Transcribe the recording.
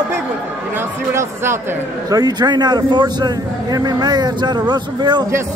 Big with it, you know, see what else is out there. So you train out of Forza MMA, that's out of Russellville? Yes,